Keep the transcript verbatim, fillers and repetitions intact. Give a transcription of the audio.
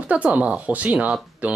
ふたつはまあ欲しいなって思